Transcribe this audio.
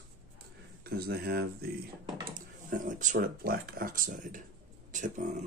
because they have that like sort of black oxide tip on them.